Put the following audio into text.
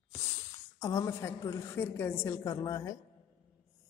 अब हमें फैक्टोरियल फिर कैंसिल करना है।